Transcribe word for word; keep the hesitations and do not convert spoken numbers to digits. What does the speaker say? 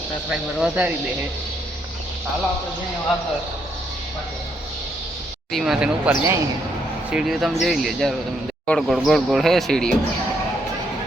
Subscriber વધારી દે. હાલો, આપણે જઈએ આગળ. માંથી ઉપર જઈએ. સીડીઓ તમે જોઈ લે જારો, તમે ગોળ ગોળ ગોળ ગોળ હે સીડીઓ.